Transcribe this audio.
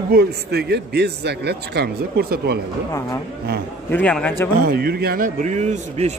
Bu ustiga без заклад chiqamiz, ko'rsatib oladi. Aha. Ha. Yurgani qancha buni? Yurgani 105.